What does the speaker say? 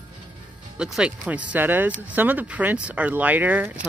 Looks like poinsettias. Some of the prints are lighter.